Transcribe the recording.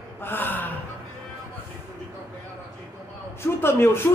Ah. Chuta, meu, chuta.